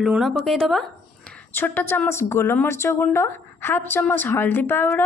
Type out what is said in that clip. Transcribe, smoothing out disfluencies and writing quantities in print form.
ଲୁଣ ପକାଇଦେବା, ଛୋଟ ଚାମଚ ଗୋଲମରିଚ ଗୁଣ୍ଡ, ହାଫ୍ ଚାମଚ ହଳଦୀ ପାଉଡ଼ର।